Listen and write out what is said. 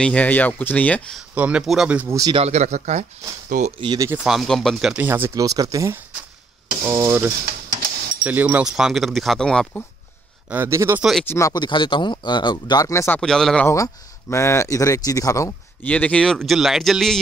नहीं है या कुछ नहीं है, तो हमने पूरा भूसी डाल के रख रखा है। तो ये देखिए फार्म को हम बंद करते हैं, यहाँ से क्लोज़ करते हैं। और चलिए मैं उस फार्म की तरफ दिखाता हूँ आपको। देखिए दोस्तों एक चीज़ मैं आपको दिखा देता हूँ, डार्कनेस आपको ज़्यादा लग रहा होगा, मैं इधर एक चीज़ दिखाता हूँ। ये देखिए जो लाइट जल रही है।